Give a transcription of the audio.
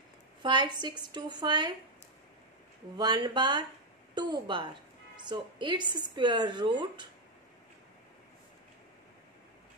5 6 2 5, 1 bar, 2 bar. So its square root.